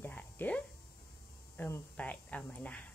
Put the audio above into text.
Dah ada 4 amanah.